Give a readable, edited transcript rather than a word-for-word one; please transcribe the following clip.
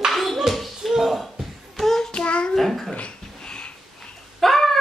Oh. Danke.